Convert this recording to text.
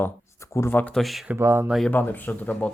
Kurwa, ktoś chyba najebany przed robotą.